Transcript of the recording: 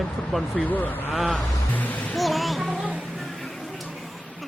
Football Fever นี่เลย